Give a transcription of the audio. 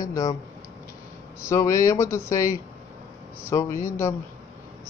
And so I want to say, so and.